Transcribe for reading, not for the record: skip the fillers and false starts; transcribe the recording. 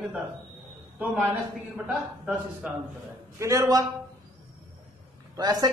10, तो -3/10 इसका आंसर है। क्लियर हुआ? तो ऐसे।